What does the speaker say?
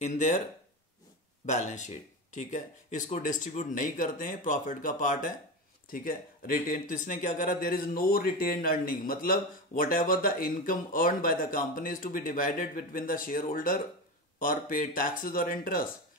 In their balance sheet. ठीक है, इसको डिस्ट्रीब्यूट नहीं करते हैं, प्रॉफिट का पार्ट है। ठीक है, रिटेन, तो इसने क्या करा, there is no retained earning, मतलब whatever the income earn by the company is to be divided between the share holder और पे टैक्सेस और इंटरेस्ट।